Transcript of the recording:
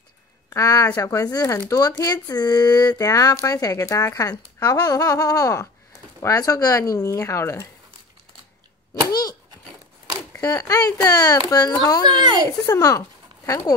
啊，小葵是很多贴纸，等下翻起来给大家看。好，换我，换我，换我，换我，我来抽个妮妮好了。妮妮，可爱的粉红妮妮是什么？糖果。